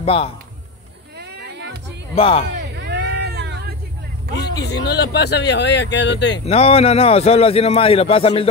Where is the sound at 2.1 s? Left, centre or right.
Left.